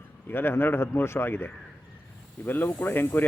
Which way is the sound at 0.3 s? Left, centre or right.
Left.